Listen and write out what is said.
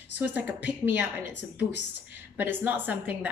So it's like a pick-me-up and it's a boost, but it's not something that